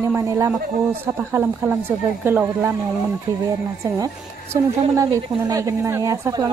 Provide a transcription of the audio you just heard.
माने लामाखौ साफा खालाम खालाम जोबोर गोलाव लामायाव मोनफैबाय आरोना जोङो। स' नोंथांमोना बेखौनो नायगोन होननानै आसा खालामो।